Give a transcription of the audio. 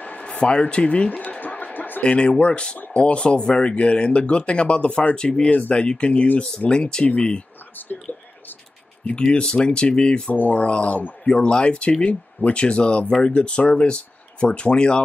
Fire TV, and it works also very good. And the good thing about the Fire TV is that you can use SlingTV. You can use Sling TV for your live TV, which is a very good service for $20.